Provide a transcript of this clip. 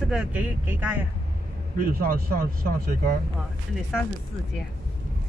这个幾街啊？呢度34街。哦，这里34街。